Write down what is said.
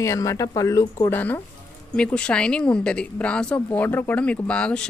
అనమాట. పళ్ళు కూడాను మీకు షైనింగ్ ఉంటుంది. బ్రాసో బోర్డర్ కూడా మీకు బాగా.